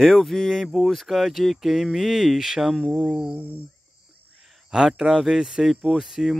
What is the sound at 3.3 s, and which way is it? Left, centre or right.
Cricket, right.